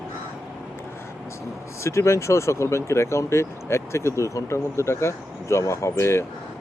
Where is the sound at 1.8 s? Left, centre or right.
Left.